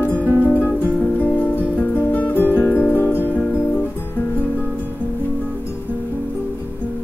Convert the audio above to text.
(no speech)